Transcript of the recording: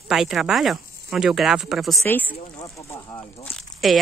Pai trabalha, ó, onde eu gravo pra vocês. É,